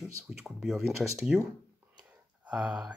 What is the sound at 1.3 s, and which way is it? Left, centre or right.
Speech, centre.